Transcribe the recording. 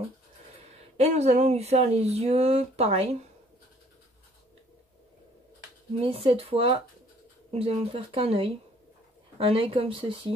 Et nous allons lui faire les yeux pareil. Mais cette fois, nous allons faire qu'un œil. Un œil comme ceci.